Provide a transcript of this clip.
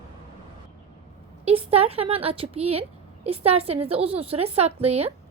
İster hemen açıp yiyin, isterseniz de uzun süre saklayın.